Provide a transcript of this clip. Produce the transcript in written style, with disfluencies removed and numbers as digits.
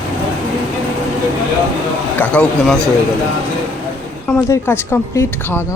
কাকাও famous হয়ে গেল। আমাদের কাজ কমপ্লিট, খাওয়া দাওয়া।